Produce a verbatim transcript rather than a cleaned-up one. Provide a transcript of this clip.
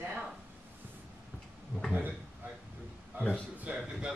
Down. Okay. I think, I, I was gonna say, I think that.